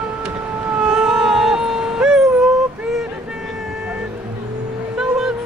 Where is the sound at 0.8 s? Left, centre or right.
Centre.